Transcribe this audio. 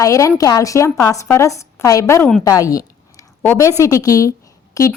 Iron, calcium, phosphorus, fibre ఉంటాయి. ఒబేసిటీకి,